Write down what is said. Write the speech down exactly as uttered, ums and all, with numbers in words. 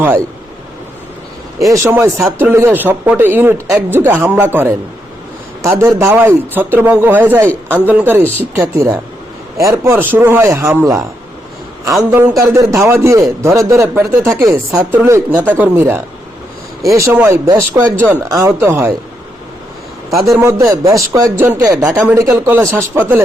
হয়। এ সময় ছাত্রলীগের সবকটি ইউনিট একযোগে হামলা করেন। তাদের ধাওয়ায় ছত্রভঙ্গ হয়ে যায় আন্দোলনকারী শিক্ষার্থীরা। এরপর শুরু হয় হামলা। আন্দোলনকারীদের ধাওয়া দিয়ে ধরে ধরে পেটাতে থাকে ছাত্রলীগ নেতাকর্মীরা। এ সময় বেশ কয়েকজন আহত হয়। তাদের মধ্যে বেশ কয়েকজনকে ঢাকা মেডিকেল কলেজ হাসপাতালে।